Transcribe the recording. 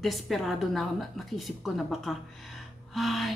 Desperado na, nakisip ko na baka, ay,